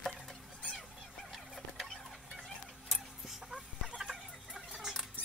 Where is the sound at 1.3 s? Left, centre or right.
Centre.